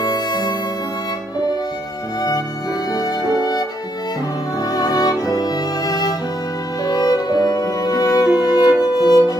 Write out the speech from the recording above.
(no speech)